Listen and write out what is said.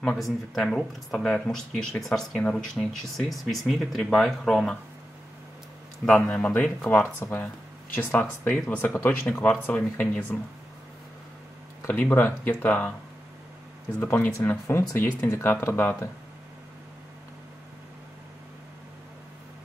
Магазин VIPTime.ru представляет мужские швейцарские наручные часы Swiss Military by Chrono. Данная модель кварцевая. В часах стоит высокоточный кварцевый механизм калибра ETA. Из дополнительных функций есть индикатор даты.